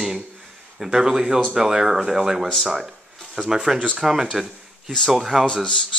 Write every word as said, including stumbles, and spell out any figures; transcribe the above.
In Beverly Hills, Bel Air, or the L A West Side. As my friend just commented, he sold houses.